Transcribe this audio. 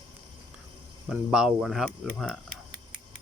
มันเบานะครับโลหะ